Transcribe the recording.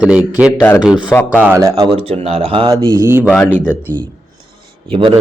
கேட்டார்கள். ஃபகால, அவர் சொன்னார், ஹாதிஹி வாலிதத்தி, இவர்.